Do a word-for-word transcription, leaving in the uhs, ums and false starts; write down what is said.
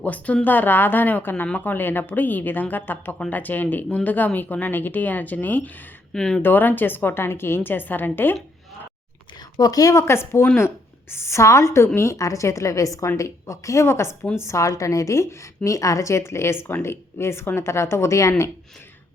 వస్తుందా రాదా అనే ఒక నమ్మకం లేనప్పుడు ఈ విధంగా తప్పకుండా చేయండి. ముందుగా మీకున్న నెగిటివ్ ఎనర్జీని దూరం చేసుకోవటానికి ఏం చేస్తారంటే, ఒకే ఒక స్పూన్ సాల్ట్ మీ అరచేతిలో వేసుకోండి. ఒకే ఒక స్పూన్ సాల్ట్ అనేది మీ అరచేతిలో వేసుకోండి. వేసుకున్న తర్వాత ఉదయాన్నే.